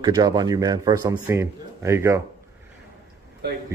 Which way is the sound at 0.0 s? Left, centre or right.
Centre.